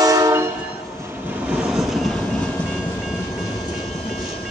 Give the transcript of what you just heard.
(no speech)